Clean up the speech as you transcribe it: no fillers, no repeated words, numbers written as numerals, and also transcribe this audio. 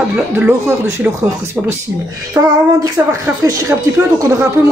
De l'horreur de chez l'horreur, c'est pas possible. Enfin, maman dit que ça va rafraîchir un petit peu, donc on aura un peu moins.